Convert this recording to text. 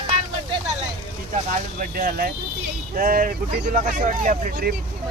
तिचा कालच बर्थडे झालाय. तर गुड्डी, तुला कशी वाटली आपली ट्रिप?